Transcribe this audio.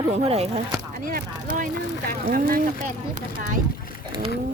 ถุงเท่าไหร่คะ อันนี้แบบ100จ้ะน้ำหนักกับ80จะขาย อืม